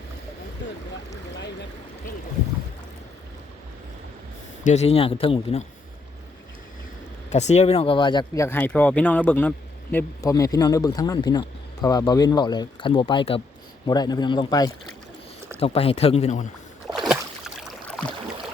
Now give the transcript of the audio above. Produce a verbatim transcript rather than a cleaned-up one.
เดี๋ยวสิย่างขึ้นเทิงหมดพี่น้อง กะเสียพี่น้องก็ว่าอยากอยากให้พ่อพี่น้องได้เบิ่งนะได้พ่อแม่พี่น้องได้เบิ่งทั้งนั้นพี่น้องเพราะว่าบ่เว้นเว้าเลยคันบ่ไปกับบ่ได้นะพี่น้องต้องไป ต้องไปให้ถึงพี่น้อง